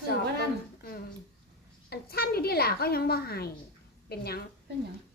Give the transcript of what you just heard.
ซื้อบ่ทัน อันชั้นอยู่ดีล่ะก็ยังบ่ให้เป็นหยัง เป็นหยัง